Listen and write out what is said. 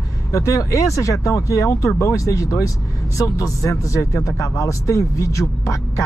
Eu tenho esse jetão aqui, é um turbão Stage 2, são 280 cavalos, tem vídeo pra